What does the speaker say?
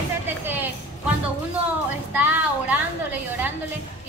De que cuando uno está orándole y orándole.